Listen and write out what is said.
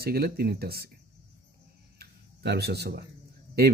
চি গ'লে তিনিটা চি। তাৰপিছত চাবা। এই।